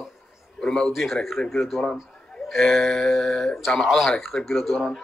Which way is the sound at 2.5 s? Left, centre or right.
Centre.